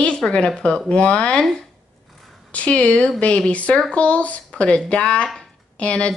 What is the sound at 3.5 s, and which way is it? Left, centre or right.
Speech, left.